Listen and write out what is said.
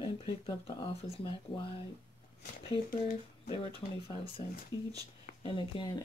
And picked up the Office Max Wide paper. They were 25 cents each. And again,